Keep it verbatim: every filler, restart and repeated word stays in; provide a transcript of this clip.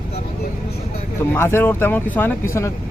তো মাঝের ওর তেমন কিছু হয় না, পিছনের।